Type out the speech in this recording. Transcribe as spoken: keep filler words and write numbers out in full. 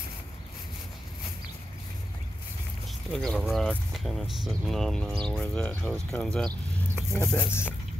Still got a rock kind of sitting on uh, where that hose comes out. I got that.